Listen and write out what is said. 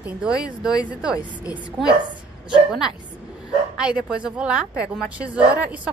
Tem 2, 2 e 2, esse com esse, os diagonais. Aí, depois eu vou lá, pego uma tesoura e só